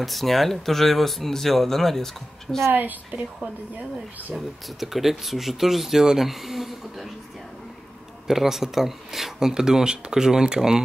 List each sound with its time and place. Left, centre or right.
0.0 s speech: centre
2.7 s a woman's voice: right
4.4 s speech: centre
8.3 s speech: centre